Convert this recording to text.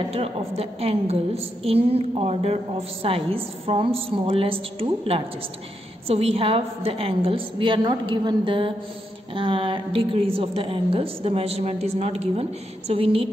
Letter of the angles in order of size from smallest to largest. So we have the angles. We are not given the degrees of the angles. The measurement is not given. So we need